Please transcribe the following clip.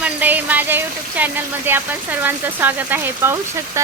मंडळी, माझ्या यूट्यूब चॅनलमध्ये आपण सर्वांचं स्वागत आहे. पाहू शकता.